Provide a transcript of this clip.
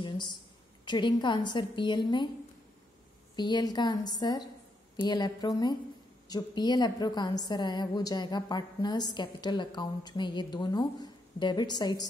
Students, trading का answer PL में, PL का आंसर पीएल एप्रो में, जो पीएल एप्रो का आंसर आया वो जाएगा partners capital account में। ये दोनों डेबिट साइड।